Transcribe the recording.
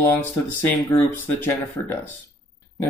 Belongs to the same groups that Jennifer does. Now,